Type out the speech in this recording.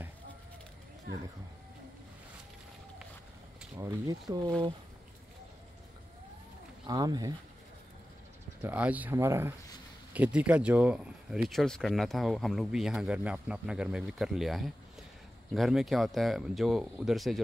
ये देखो, और ये तो आम है। तो आज हमारा खेती का जो रिचुअल्स करना था वो हम लोग भी यहाँ घर में अपना अपना घर में भी कर लिया है। घर में क्या होता है, जो उधर से जो